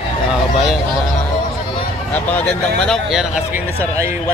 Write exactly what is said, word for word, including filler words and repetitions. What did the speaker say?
Mga kabayan, ah, napakagandang manok. Yan, ang asking ni sir ay